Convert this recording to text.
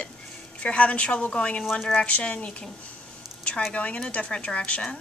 If you're having trouble going in one direction, you can try going in a different direction.